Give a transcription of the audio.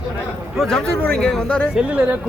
Bro, Jamshedpur இங்கே வந்தாரு. செல்லுல.